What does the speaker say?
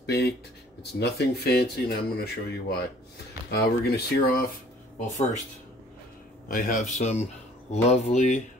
Baked. It's nothing fancy, and I'm going to show you why. We're going to sear off. Well, first, I have some lovely